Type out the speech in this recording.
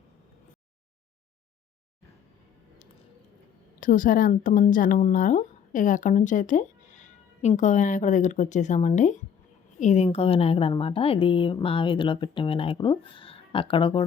చూసారా ఎంతమంది జనం ఉన్నారు. ఇక అక్కడ నుంచి అయితే ఇంకో వినాయకుడి దగ్గరికి వచ్చేసామండి. ఇది ఇంకో వినాయకుడు అనమాట. ఇది మా వీధిలో పెట్టిన వినాయకుడు. అక్కడ కూడా.